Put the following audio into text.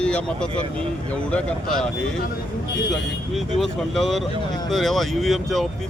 या मताचा मी एवढ्या करता आहे की 21 दिवस म्हणल्यावर एकतर यावा EVMच्या बाबतीत.